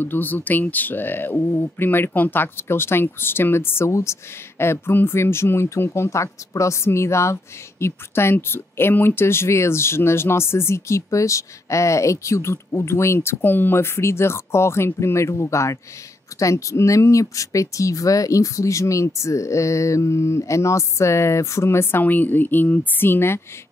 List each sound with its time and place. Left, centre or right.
0.0 s speech: left